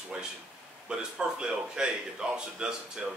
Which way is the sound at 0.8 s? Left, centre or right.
Centre.